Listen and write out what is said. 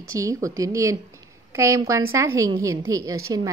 Trí của tuyến yên. Các em quan sát hình hiển thị ở trên màn.